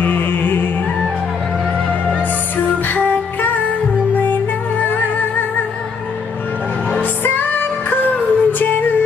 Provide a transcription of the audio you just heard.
शुभकामना।